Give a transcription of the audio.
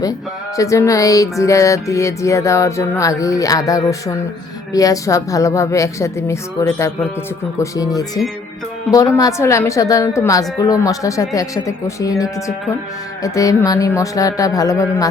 সেজন্য এই জিরা দেওয়ার জন্য আগেই আদা, রসুন, পেঁয়াজ সব ভালোভাবে একসাথে মিক্স করে তারপর কিছুক্ষণ কষিয়ে নিয়েছি। বড় মাছ হলে আমি সাধারণত মাছগুলো মশলার সাথে একসাথে কষিয়ে নিই কিছুক্ষণ, এতে মানে মশলাটা ভালোভাবে।